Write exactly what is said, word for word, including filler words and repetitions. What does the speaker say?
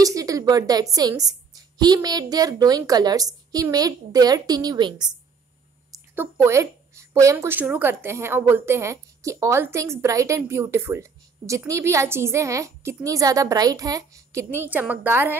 Little bird that sings, he made their glowing colours, he made their tiny wings. तो poet poem को शुरू करते हैं और बोलते हैं कि all things bright and beautiful, जितनी भी चीज़ें हैं कितनी ज़्यादा ब्राइट हैं, कितनी चमकदार हैं।